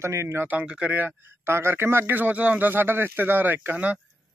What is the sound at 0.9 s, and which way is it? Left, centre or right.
Speech, right.